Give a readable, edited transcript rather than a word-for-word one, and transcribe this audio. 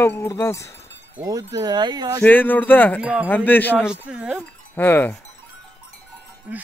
Buradan O da ya. Şeyin orada, Handeş'in orada. He.